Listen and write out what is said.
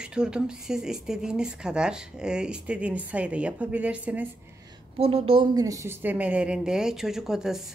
Oluşturdum. Siz istediğiniz kadar, istediğiniz sayıda yapabilirsiniz. Bunu doğum günü süslemelerinde, çocuk odası.